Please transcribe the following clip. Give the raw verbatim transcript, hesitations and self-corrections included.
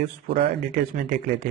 पूरा डिटेल्स में देख लेते हैं।